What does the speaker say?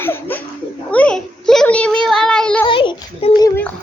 อุ้ยลืมรีวิวอะไรเลยลืมรีวิว